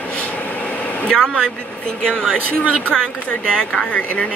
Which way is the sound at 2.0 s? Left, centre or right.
Centre.